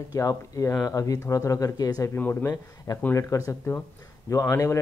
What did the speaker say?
कि आप अभी थोड़ा थोड़ा करके SIP mode में एक्युमुलेट कर सकते हो। जो आने वाले।